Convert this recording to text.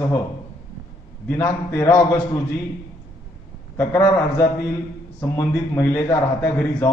सह दिनांक 13 ऑगस्ट रोजी तक्रार अर्जातील संबंधित महिलेच्या राहत्या घरी जाऊन.